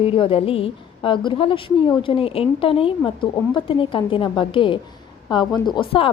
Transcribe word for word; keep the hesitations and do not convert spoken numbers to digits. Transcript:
ವಿಡಿಯೋದಲ್ಲಿ ಗೃಹಲಕ್ಷ್ಮಿ ಯೋಜನೆ ಎಂಟನೇ ಮತ್ತು ಒಂಬತ್ತನೇ ಕಂತಿನ ಬಗ್ಗೆ ಒಂದು ಹೊಸ.